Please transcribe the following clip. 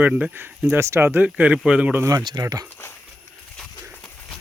പോയിട്ടുണ്ട്. ജസ്റ്റ് അത് കയറിപ്പോയതും കൂടെ ഒന്ന് കാണിച്ചു തരാം കേട്ടോ.